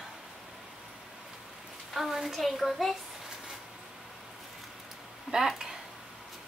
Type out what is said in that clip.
I'll untangle this. Back.